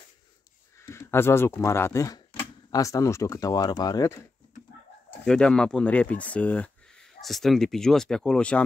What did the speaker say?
Ați văzut cum arată. Asta nu știu câtă oară vă arăt. Eu de-am mă pun repede să strâng de pe jos pe acolo și am.